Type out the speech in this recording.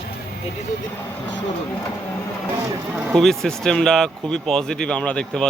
এটি যদি খুবই সিস্টেমটা খুবই পজিটিভ আমরা দেখতে পাচ্ছি।